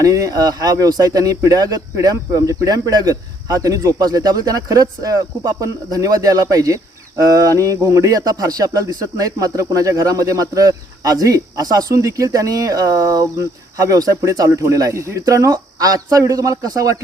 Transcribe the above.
आणि हा व्यवसाय त्यांनी पिढ्यागत पिढ्या म्हणजे पिढ्यानपिढ्यागत हा त्यांनी जोपासला, त्याबद्दल त्यांना खरंच खूप आपण धन्यवाद द्यायला पाहिजे. आणि घोंगडी आता फारशी आपल्याला दिसत नाहीत, मात्र कुणाच्या घरामध्ये मात्र आजही असं असून देखील त्यांनी हा व्यवसाय पुढे चालू ठेवलेला आहे. मित्रांनो, आजचा व्हिडिओ तुम्हाला कसा वाटला?